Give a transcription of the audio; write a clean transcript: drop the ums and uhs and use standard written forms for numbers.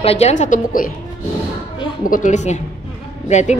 Pelajaran satu buku ya? Iya. Buku tulisnya. Berarti.